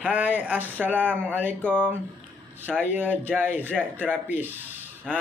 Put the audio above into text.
Hai, Assalamualaikum. Saya Jai Z Terapis.